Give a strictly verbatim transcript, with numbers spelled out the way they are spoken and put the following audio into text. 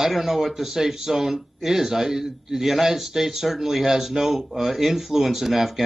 I don't know what the safe zone is. I, the United States certainly has no uh, influence in Afghanistan.